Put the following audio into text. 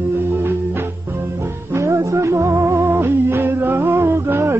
Yesu mo yera.